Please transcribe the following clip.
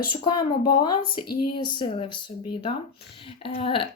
Шукаємо баланс і сили в собі. Да?